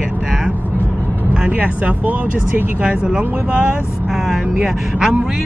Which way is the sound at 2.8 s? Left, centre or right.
Centre.